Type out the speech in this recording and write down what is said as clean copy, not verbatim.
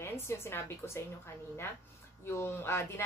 Yung sinabi ko sa inyo kanina, yung